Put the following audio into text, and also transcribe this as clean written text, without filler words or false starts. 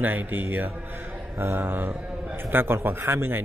Này thì chúng ta còn khoảng 20 ngày.